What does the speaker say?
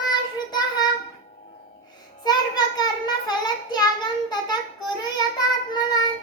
आश्रितः। सर्वकर्मफलत्यागं ततः कुरु यतात्मवान्।